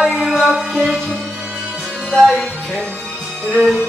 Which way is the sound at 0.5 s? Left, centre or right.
Centre.